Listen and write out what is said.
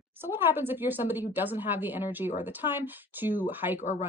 So what happens if you're somebody who doesn't have the energy or the time to hike or run?